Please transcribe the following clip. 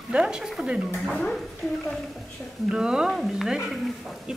Да, сейчас подойду. Да, обязательно.